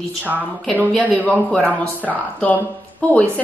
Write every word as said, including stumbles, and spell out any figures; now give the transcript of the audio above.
diciamo, che non vi avevo ancora mostrato. Poi se